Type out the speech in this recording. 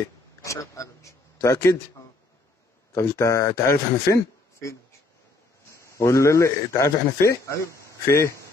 مش شايف حاجة يا باشا. متأكد؟ آه. طب انت عارف إحنا فين؟ فين يا باشا؟ ولا لا، انت عارف إحنا فين؟ أيوه. في إيه؟